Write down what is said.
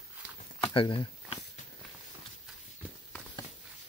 Hagra.